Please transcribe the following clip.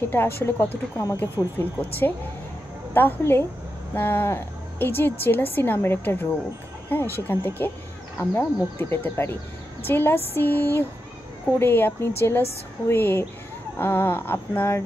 সেটা আসলে কতটুকু আমাকে ফুলফিল করছে। তাহলে এই যে জেলাসি নামের একটা রোগ, হ্যাঁ, সেখান থেকে আমরা মুক্তি পেতে পারি। জেলাসি করে আপনি জেলাস হয়ে আপনার